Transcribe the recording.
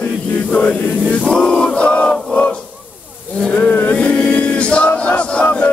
Γη του ελληνικού το φως. Εμείς ανάψαμε.